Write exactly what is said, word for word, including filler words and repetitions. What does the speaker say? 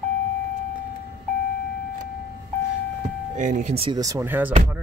And you can see this one has a hundred.